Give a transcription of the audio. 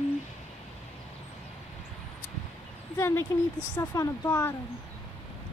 Then they can eat the stuff on the bottom.